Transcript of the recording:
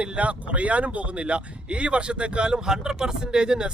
കുറയാനും പോകുന്നില്ല. ഈ വർഷത്തെക്കാളും 100% നെക്സ്റ്റ്.